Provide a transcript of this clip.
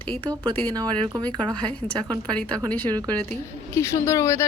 এই তো প্রতিদিন আমার এরকমই করা হয়, যখন পারি তখনই শুরু করে দিই। কি সুন্দর ওয়েদার।